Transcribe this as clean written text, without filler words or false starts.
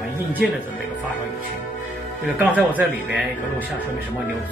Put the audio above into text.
硬件的这么一个发烧友群。这个刚才我在里面一个录像，说明什么牛？